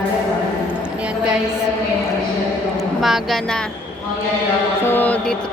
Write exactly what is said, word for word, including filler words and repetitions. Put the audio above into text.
Ayan guys. Umaga na. So, dito.